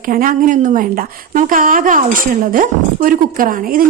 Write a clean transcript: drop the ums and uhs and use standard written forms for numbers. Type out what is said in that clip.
അങ്ങനെയൊന്നും വേണ്ട. നമുക്ക് ആകെ ആവശ്യമുള്ളത് ഒരു കുക്കറാണ്. ഇത്.